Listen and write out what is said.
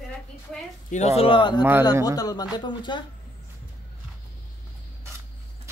Y no solo a traer las botas los mandé, pues, mucha.